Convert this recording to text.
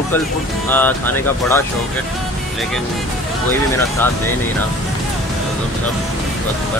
Local food खाने का बड़ा शौक़ है, लेकिन कोई भी मेरा साथ दे नहीं रहा, तो सब।